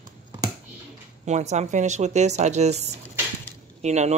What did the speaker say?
Once I'm finished with this, I just, you know,